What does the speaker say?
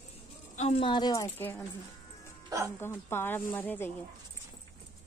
हम मारे वाके हमको हम पाड़ मरे जाइए।